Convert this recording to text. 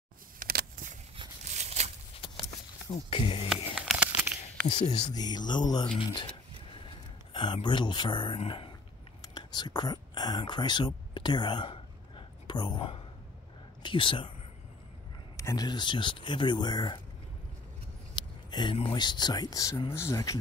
Okay, this is the lowland brittle fern, Chrysoptera profusa, and it is just everywhere in moist sites. And this is actually